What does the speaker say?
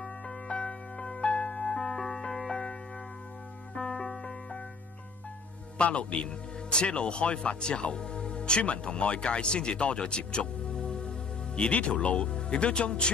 86年車路開發之後，村民同外界先至多咗接觸，而呢條路亦都將村。